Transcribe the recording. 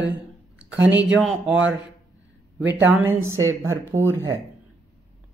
खनिजों और विटामिन से भरपूर है।